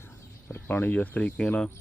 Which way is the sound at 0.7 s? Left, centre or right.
Left.